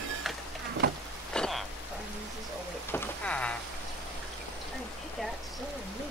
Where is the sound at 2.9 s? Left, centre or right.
Centre.